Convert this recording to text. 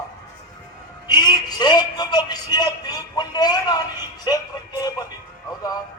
ಈ ಕ್ಷೇತ್ರದ ವಿಷಯ ತಿಳ್ಕೊಂಡೇ ನಾನು ಈ ಕ್ಷೇತ್ರಕ್ಕೆ ಬಂದಿದ್ದೆ. ಹೌದಾ?